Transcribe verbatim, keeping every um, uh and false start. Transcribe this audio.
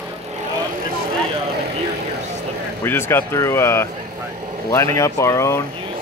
We just got through uh, lining up our own.